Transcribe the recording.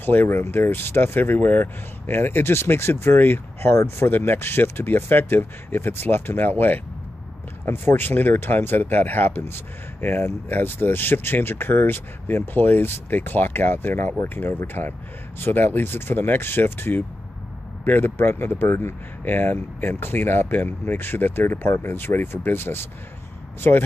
playroom. There's stuff everywhere, and it just makes it very hard for the next shift to be effective if it's left in that way. Unfortunately, there are times that that happens, and as the shift change occurs, the employees, they clock out. They're not working overtime. So that leaves it for the next shift to bear the brunt of the burden and clean up and make sure that their department is ready for business. So I've